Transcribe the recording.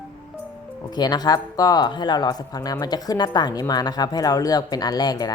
โอเคนะครับ ก็ให้เรารอสักพักนะ มันจะขึ้นหน้าต่างนี้มานะครับ ให้เราเลือกเป็นอันแรกเลยนะ